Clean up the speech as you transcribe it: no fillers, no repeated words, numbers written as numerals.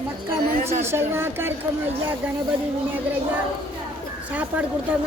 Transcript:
மக்கா மனுஷி செல்வாக்கா இருக்கணும் ஐயா. கணபதி விநாயகர் ஐயா சாப்பாடு கொடுத்தவங்க.